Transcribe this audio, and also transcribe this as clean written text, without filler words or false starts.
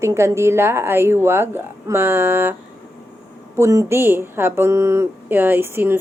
Ating kandila ay huwag mapundi habang.